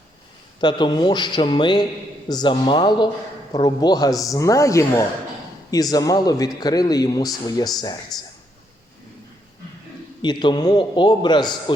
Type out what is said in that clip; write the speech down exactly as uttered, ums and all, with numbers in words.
Та тому, що ми замало про Бога знаємо і замало відкрили Йому своє серце. І тому образ.